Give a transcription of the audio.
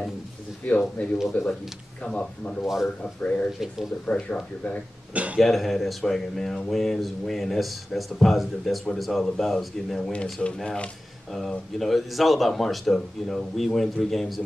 And does it feel maybe a little bit like you've come up from underwater, up for air? It takes a little bit of pressure off your back. You gotta have that swagger, man. A win is a win. That's the positive. That's what it's all about, is getting that win. So now, it's all about March, though. We win 3 games in